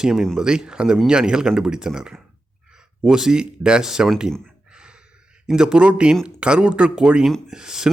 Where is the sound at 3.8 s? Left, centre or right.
Centre.